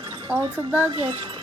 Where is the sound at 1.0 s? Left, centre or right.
Right.